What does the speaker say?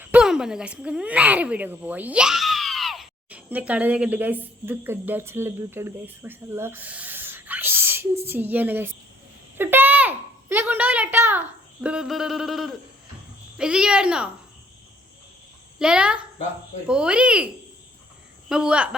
പോകാൻ വന്നു ഗൈസ്, നമുക്ക് നേരെ വീഡിയോ ഒക്കെ പോവാം. എന്റെ കടലൊക്കെ ഉണ്ട് ഗൈസ്. ഇതൊക്കെ നാച്ചുറൽ ബ്യൂട്ടിയാണ് ഗൈസ്. മാഷല്ലാ, ചെയ്യാണ് ഗൈസ്. ടുട്ടേ, എന്നെ കൊണ്ടുപോയില്ല കേട്ടോ. ഇത് വരുന്നോ? ലേലാ പോരി, പോവാ.